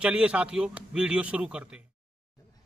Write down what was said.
चलिए साथियों, वीडियो शुरू करते हैं।